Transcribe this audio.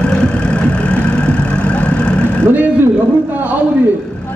Meneer Zu, Ruta Audi.